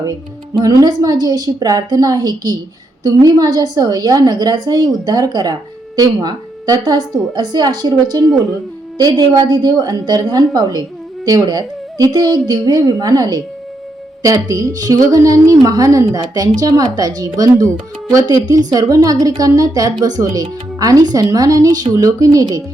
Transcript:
म्हणूनच माझी अशी प्रार्थना आहे की तुम्ही माझ्यासह या नगराचाही उद्धार करा. तेव्हा तथास्तु असे आशीर्वचन बोलून ते देवाधिदेव अंतर्धान पावले. तेवढ्यात तिथे एक दिव्य विमान आले. त्यातील शिवगणांनी महानंदा, त्यांच्या माताजी, बंधू व तेथील सर्व नागरिकांना त्यात बसवले आणि सन्मानाने शिवलोकी नेले.